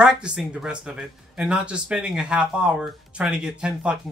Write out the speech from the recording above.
Practicing the rest of it and not just spending a half hour trying to get 10 fucking